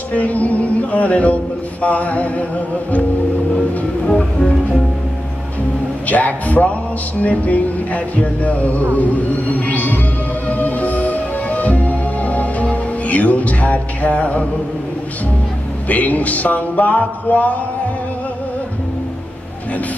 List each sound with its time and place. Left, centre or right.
0.1 s speech: left
4.1 s music: centre
6.0 s speech: left
9.5 s music: left
15.9 s speech: left